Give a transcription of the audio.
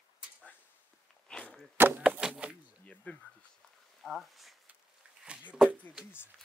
Jebem ti se. A? Jebete dizajn.